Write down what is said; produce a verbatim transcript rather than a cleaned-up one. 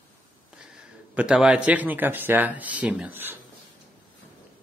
Бытовая техника вся Siemens.